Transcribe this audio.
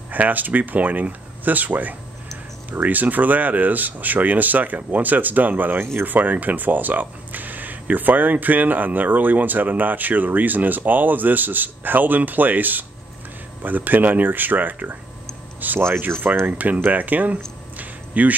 has to be pointing this way. The reason for that is, I'll show you in a second. Once that's done, by the way, your firing pin falls out. Your firing pin on the early ones had a notch here. The reason is all of this is held in place by the pin on your extractor. Slide your firing pin back in. Use